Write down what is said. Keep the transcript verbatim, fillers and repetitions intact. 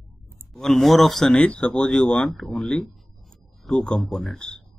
One more option is, suppose you want only two components.